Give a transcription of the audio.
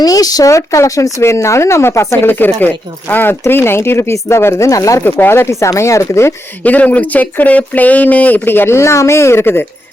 Any shirt collections வேணும்னாலும் நம்ம பசங்களுக்கு இருக்கு. 390 ருபீஸ் தான் வருது. நல்லா இருக்கு, குவாலிட்டி செமையா இருக்குது. இதுல உங்களுக்கு செக்குடு, பிளெயின் இப்படி எல்லாமே இருக்குது.